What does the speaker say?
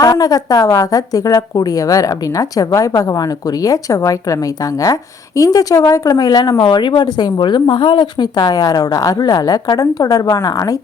காரணகர்த்தாவாக திகழக்கூடியவர் அப்படின்னா செவ்வாய் பகவானுக்குரிய செவ்வாய்க்கிழமை தாங்க. இந்த செவ்வாய்க்கிழமையில நம்ம வழிபாடு செய்யும் பொழுது மகாலட்சுமி தாயாரோட அருளால கடன் தொடர்பான அனைத்து